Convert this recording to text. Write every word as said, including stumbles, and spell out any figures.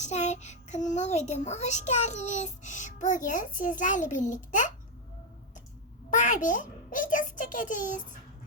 Arkadaşlar, kanalıma, videoma hoş geldiniz. Bugün sizlerle birlikte Barbie videosu çekeceğiz.